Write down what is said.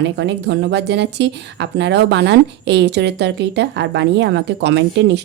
অনেক অনেক ধন্যবাদ জানাচ্ছি। আপনারাও বানান এই এঁচোড়ের তরকারিটা, আর বানিয়ে আমাকে কমেন্টে।